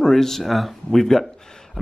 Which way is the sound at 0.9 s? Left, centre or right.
Centre.